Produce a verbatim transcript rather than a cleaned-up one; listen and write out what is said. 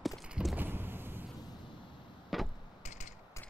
(no speech)